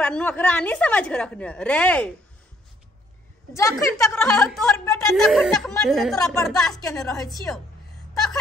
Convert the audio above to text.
नौकरानी समझ के रखने रे। जखन तक रहे तोहर बेटा तखन तक मन तोरा बर्दाश्त केने रहै छियौ। तखन।